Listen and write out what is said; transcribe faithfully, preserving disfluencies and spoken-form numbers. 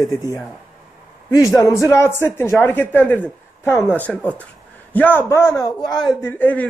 Dedi ya. Vicdanımızı rahatsız ettin, hareketlendirdin. Tamam lan sen otur. Ya bana o evdir, evi.